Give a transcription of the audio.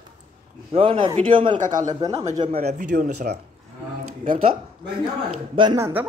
የሆነ ቪዲዮ መልቀቅ አለብንና መጀመሪያ ቪዲዮ እንስራ። ገብቷል? በእናንተ።